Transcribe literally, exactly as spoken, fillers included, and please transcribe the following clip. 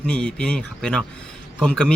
นี่ อี พี นี้ครับพี่น้อง ผมก็มี